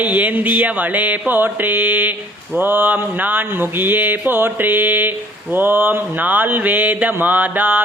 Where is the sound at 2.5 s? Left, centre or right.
Right.